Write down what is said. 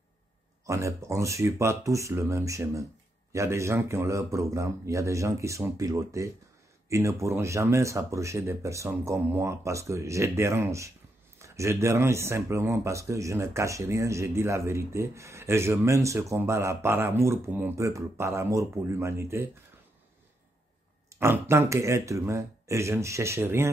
On ne suit pas tous le même chemin. Il y a des gens qui ont leur programme, il y a des gens qui sont pilotés. Ils ne pourront jamais s'approcher des personnes comme moi parce que je dérange. Je dérange simplement parce que je ne cache rien, je dis la vérité et je mène ce combat-là par amour pour mon peuple, par amour pour l'humanité, en tant qu'être humain, et je ne cherche rien.